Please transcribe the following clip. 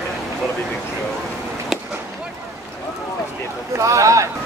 That'll be a big show. Good eye.